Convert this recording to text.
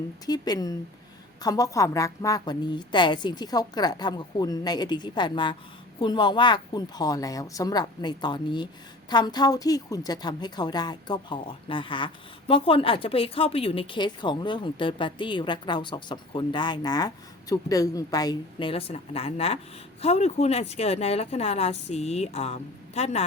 ที่เป็น คำว่าความรักมากกว่านี้ แต่สิ่งที่เขากระทำกับคุณในอดีตที่ผ่านมา คุณมองว่าคุณพอแล้วสำหรับในตอนนี้ทำเท่าที่คุณจะทำให้เขาได้ก็พอนะคะบางคนอาจจะไปเข้าไปอยู่ในเคสของเรื่องของ third party รักเราสองสามคนได้นะ ถูกดึงไปในลักษณะนั้นนะ เขาหรือคุณอาจจะเกิดในลัคนาราศี ธาตุน้